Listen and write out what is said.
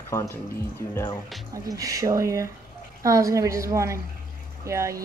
Content do you do now? I can show you. Oh, it's gonna be disappointing. Yeah.